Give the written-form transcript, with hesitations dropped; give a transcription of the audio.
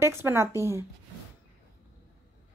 बनाती हैं।